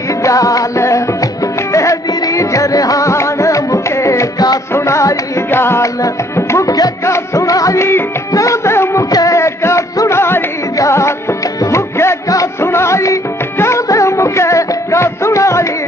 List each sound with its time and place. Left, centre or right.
0.2 s music: left
5.5 s music: left
9.1 s music: left